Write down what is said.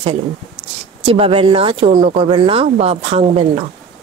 ফেলুন, চিবাবেন না, চূর্ণ করবেন না বা ভাঙবেন না।